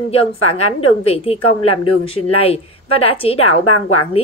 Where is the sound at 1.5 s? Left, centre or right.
Left.